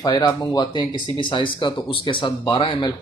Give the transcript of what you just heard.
Fire आप मंगवाते हैं किसी भी साइज़ का तो उसके साथ 12 ml।